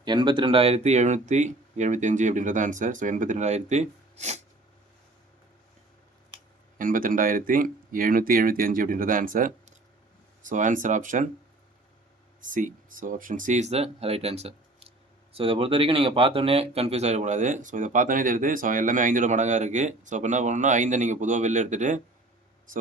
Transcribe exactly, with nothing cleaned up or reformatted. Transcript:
எண்பத்தி ரெண்டாயிரத்தி எழுநூற்றி எழுபத்தி அஞ்சு அப்படின்றது ஆன்சர். ஸோ எண்பத்தி ரெண்டாயிரத்தி எண்பத்தி ரெண்டாயிரத்தி எழுநூற்றி எழுபத்தி அஞ்சு அப்படின்றது answer. So answer option C. So option C is the right answer. So இதை பொறுத்த வரைக்கும் நீங்கள் பார்த்தோன்னே கன்ஃபியூஸ் ஆகிடக்கூடாது. ஸோ இதை பார்த்தோன்னே தெரியுது. ஸோ எல்லாமே ஐந்தோட மடங்காக இருக்குது. ஸோ அப்போ என்ன பண்ணணும்னா, ஐந்தை நீங்கள் பொதுவாக வெளில எடுத்துகிட்டு. ஸோ.